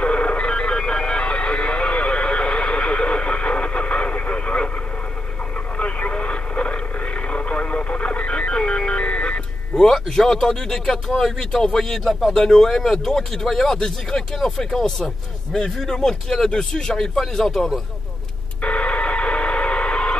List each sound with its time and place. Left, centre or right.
0.0 s a sound: left
5.8 s radio: left
9.8 s speech: centre
18.6 s telephone dialing: left